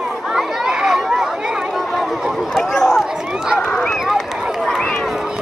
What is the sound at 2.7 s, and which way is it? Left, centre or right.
Run, centre.